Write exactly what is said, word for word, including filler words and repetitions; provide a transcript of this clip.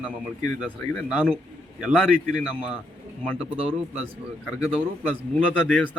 ನಮ್ಮ ಮಡಿಕೇರಿ ದಸರಾಗಿದೆ. ನಾನು ಎಲ್ಲ ರೀತಿಲಿ ನಮ್ಮ ಮಂಟಪದವರು ಪ್ಲಸ್ ಕರ್ಗದವರು ಪ್ಲಸ್ ಮೂಲತಃ ದೇವಸ್ಥಾನ.